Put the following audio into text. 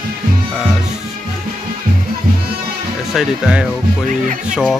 ऐसा ही देता है, और कोई शॉप।